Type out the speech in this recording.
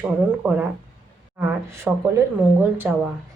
স্মরণ করা আর সকলের মঙ্গল চাওয়া।